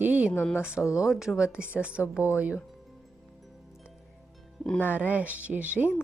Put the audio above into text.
Насолоджуватися собою. Нарешті жінка.